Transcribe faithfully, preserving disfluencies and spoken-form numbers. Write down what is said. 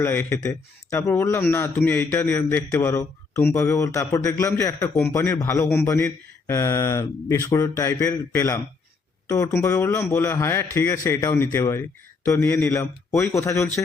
লাগে খেতে। তারপর বললাম, না, তুমি এইটা নিয়ে দেখতে পারো। টুম্পাকে বল, তারপর দেখলাম যে একটা কোম্পানির, ভালো কোম্পানির বিস্কুটের টাইপের পেলাম। তো টুম্পাকে বললাম, বলে হ্যাঁ ঠিক আছে, এটাও নিতে পারি। তো নিয়ে নিলাম। ওই কথা চলছে।